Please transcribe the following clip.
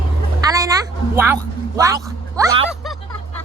อะไรนะ ว้าว ว้าว ว้าว